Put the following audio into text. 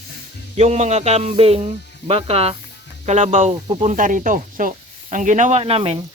Yung mga kambing, baka, kalabaw pupunta rito. So, ang ginawa namin,